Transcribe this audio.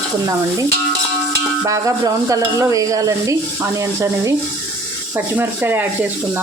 చేసుకుందామండి. బాగా బ్రౌన్ కలర్లో వేగాలండి ఆనియన్స్ అనేవి. పచ్చిమిరపకాయలు యాడ్ చేసుకుందాం.